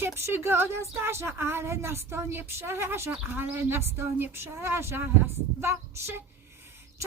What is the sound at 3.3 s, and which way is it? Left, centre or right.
Speech, right.